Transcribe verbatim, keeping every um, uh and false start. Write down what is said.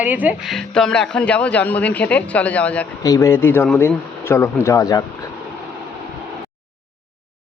দাঁড়িয়েছে। তো আমরা এখন যাব জন্মদিন খেতে, চলো যাওয়া যাক। এই বাড়িতেই জন্মদিন, চলো যাওয়া যাক।